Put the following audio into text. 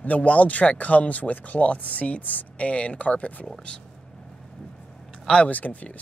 The Wildtrak comes with cloth seats and carpet floors. I was confused.